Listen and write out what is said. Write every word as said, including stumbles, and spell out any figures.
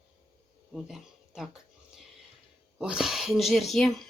Буде. Так. От, інжир є.